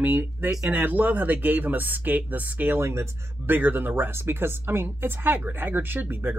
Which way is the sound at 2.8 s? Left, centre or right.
Right.